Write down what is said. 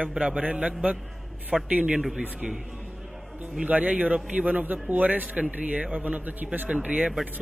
बराबर है लगभग 40 इंडियन रुपीज़ की। तो बुल्गारिया यूरोप की one of the poorest country है और one of the cheapest country है, बट।